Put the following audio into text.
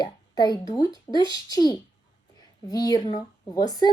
Та йдуть дощі? Вірно, восени.